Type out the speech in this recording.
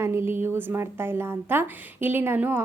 ನಾನಿಲ್ಲಿ ಯೂಸ್ ಮಾಡ್ತಾ ಇಲ್ಲ ಅಂತ. ಇಲ್ಲಿ ನಾನು.